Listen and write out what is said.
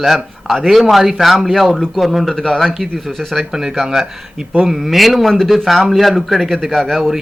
அதே மாதிரி ஃபேமிலியாக ஒரு லுக் வரணுன்றதுக்காக தான் கீர்த்தி சுரேஷை செலக்ட் பண்ணியிருக்காங்க. இப்போ மேலும் வந்துட்டு ஃபேமிலியாக லுக் கிடைக்கிறதுக்காக ஒரு